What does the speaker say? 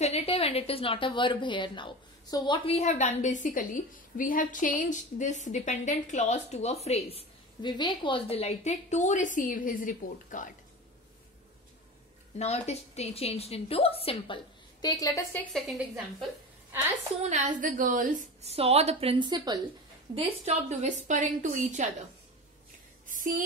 Infinitive and it is not a verb here now. So what we have done basically, we have changed this dependent clause to a phrase. Vivek was delighted to receive his report card. Now it is changed into simple. Let us take second example. As soon as the girls saw the principal, they stopped whispering to each other.